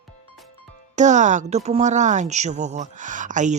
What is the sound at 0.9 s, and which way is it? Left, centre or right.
Speech, right.